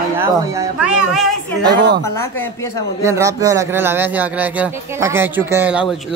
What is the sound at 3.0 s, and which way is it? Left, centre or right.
Speech, centre.